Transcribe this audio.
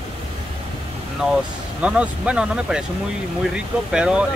No me pareció muy, muy rico, pero